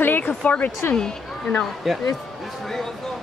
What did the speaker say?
Click for return, you know. Yeah. This.